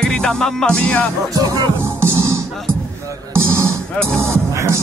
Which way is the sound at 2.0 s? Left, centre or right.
Right.